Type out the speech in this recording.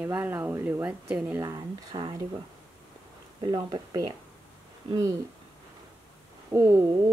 บ้านเราหรือว่าเจอในร้านค้าดีกว่า ไปลองแปลกๆ นี่ โอ้